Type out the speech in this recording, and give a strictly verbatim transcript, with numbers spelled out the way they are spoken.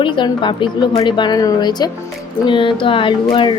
কারণ পাপড়িগুলো ঘরে বানানো রয়েছে। তো আলু আর।